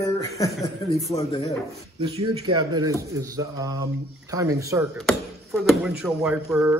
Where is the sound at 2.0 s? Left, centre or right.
Centre.